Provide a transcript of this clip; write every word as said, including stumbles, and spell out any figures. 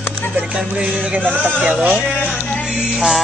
Balikan mo na yun kay Manny Pacquiao.